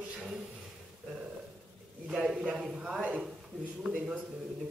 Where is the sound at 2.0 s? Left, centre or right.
Centre.